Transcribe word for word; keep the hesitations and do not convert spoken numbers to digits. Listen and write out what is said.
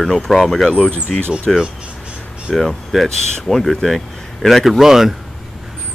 No problem. I got loads of diesel too. So that's one good thing. And I could run.